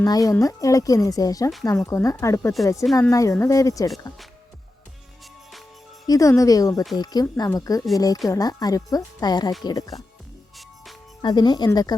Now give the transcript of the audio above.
നന്നായി ഒന്ന് ഇളക്കിയതിന് ശേഷം നമുക്കൊന്ന് അടുപ്പത്ത് വെച്ച് നന്നായി ഒന്ന് വേവിച്ചെടുക്കാം. ഇതൊന്ന് വേവുമ്പോഴത്തേക്കും നമുക്ക് ഇതിലേക്കുള്ള അരപ്പ് തയ്യാറാക്കിയെടുക്കാം. അതിന് എന്തൊക്കെ